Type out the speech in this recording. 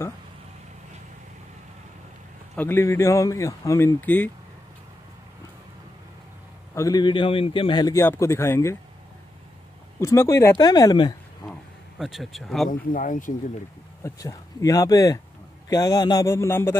अगली वीडियो हम इनके महल की आपको दिखाएंगे। उसमें कोई रहता है महल में? हाँ। अच्छा अच्छा, आप नारायण सिंह की लड़की। अच्छा, यहाँ पे क्या नाम बताया?